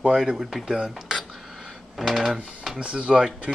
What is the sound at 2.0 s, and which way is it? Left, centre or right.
Speech, centre.